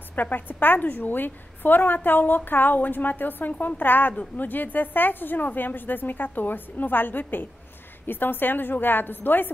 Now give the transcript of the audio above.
Para participar do júri foram até o local onde Mateus foi encontrado no dia 17 de novembro de 2014, no Vale do Ipê. Estão sendo julgados dois